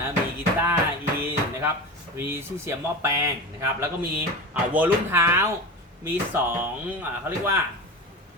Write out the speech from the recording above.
มีกีตาร์ in นะครับ มีที่เสียบหม้อแปลงนะครับ แล้วก็มีvolume เท้า มี2เขาเรียกว่า